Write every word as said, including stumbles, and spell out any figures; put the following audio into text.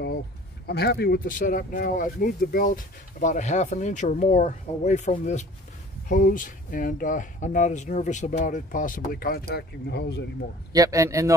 So I'm happy with the setup now. I've moved the belt about a half an inch or more away from this hose, and uh, I'm not as nervous about it possibly contacting the hose anymore. Yep, and, and the